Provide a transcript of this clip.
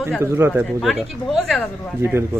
इनको ज़रूरत है बहुत ज़्यादा। पानी की बहुत ज़्यादा ज़रूरत है। जी बिल्कुल।